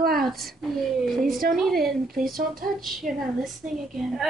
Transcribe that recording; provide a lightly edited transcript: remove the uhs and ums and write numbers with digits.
Clouds. Yeah. Please don't eat it and please don't touch. You're not listening again.